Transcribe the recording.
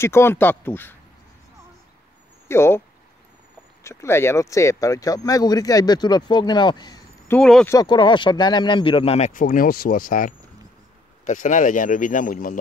Kontaktus. Jó. Csak legyen ott szépen, hogyha megugrik, egyből tudod fogni, mert ha túl hosszú, akkor a hasadnál nem bírod már megfogni, hosszú a szár. Persze ne legyen rövid, nem úgy mondom.